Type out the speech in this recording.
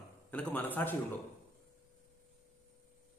നിനക്ക് മനസാക്ഷിയുണ്ടോ?